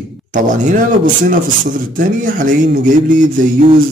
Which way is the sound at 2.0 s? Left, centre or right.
Right.